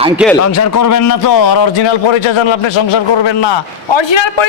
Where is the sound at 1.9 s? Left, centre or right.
Left.